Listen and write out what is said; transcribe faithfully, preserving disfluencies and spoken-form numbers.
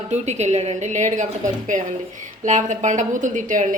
డ్యూటీకి వెళ్ళాడండి, లేడు కాబట్టి బతికిపోయానండి. లేకపోతే బండ బూతులు తిట్టాడండి.